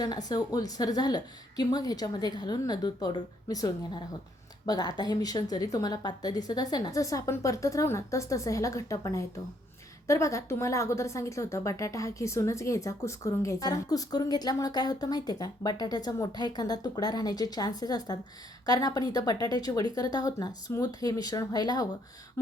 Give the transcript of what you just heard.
असं ओलसर झालं की मग ह्याच्यामध्ये घालून ना दूध पावडर मिसळून घेणार आहोत. बघा आता हे मिश्रण जरी तुम्हाला पातळ दिसत असेल ना, जसं आपण परतत राहू ना तसं तसं ह्याला घट्टपणा येतो. तर बघा तुम्हाला अगोदर सांगितलं होतं बटाटा हा खिसूनच घ्यायचा, कुस्करून घ्यायचा. कारण कुस्करून घेतल्यामुळे काय होतं माहिती आहे का, बटाट्याचा मोठा एखादा तुकडा राहण्याचे चान्सेस असतात. कारण आपण इथं बटाट्याची वडी करत आहोत ना, स्मूथ हे मिश्रण व्हायला हवं.